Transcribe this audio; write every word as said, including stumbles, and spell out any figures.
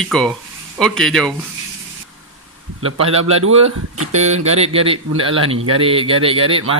Iko. Okey, jom. Lepas dah belah dua, kita garit-garit benda alah ni. Garit, garit, garit.